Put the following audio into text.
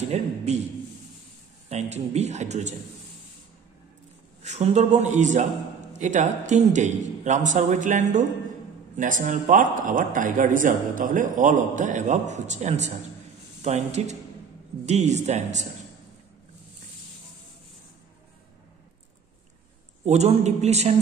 19-এর B, 19 B hydrogen. Sundarban is a, এটা তিনটেই, Ramsar ওয়েটল্যান্ডও, national park, আবার টাইগার রিজার্ভ, তাহলে all of the above হচ্ছে answer. 20-র D is the answer. Ozone depletion.